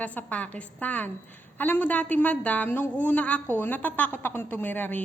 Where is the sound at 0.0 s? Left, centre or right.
Left.